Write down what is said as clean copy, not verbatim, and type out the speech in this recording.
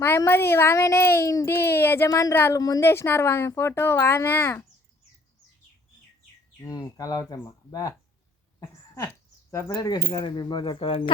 మా అమ్మది వామెనే ఇంటి యజమానురాలు, ముందేసినారు వామె ఫోటో వామె. కళావతమ్మ బా సపరేట్గా వేసినారు మిమ్మల్ని ఒక్కదాన్ని.